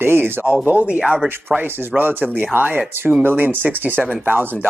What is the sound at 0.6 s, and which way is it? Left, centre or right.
Speech, right.